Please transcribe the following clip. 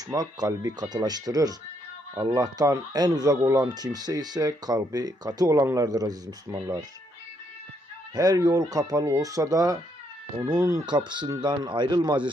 Kalbi katılaştırır. Allah'tan en uzak olan kimse ise kalbi katı olanlardır aziz Müslümanlar. Her yol kapalı olsa da onun kapısından ayrılma aziz.